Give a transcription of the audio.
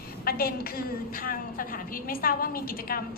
ประเด็นคือทางสถานพินิจไม่ทราบว่ามีกิจกรรม